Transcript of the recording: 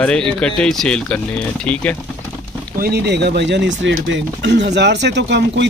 अरे इकट्ठे ही सेल करने हैं, ठीक है। कोई नहीं देगा भाईजान इस रेट पे, 1000 से तो कम कोई।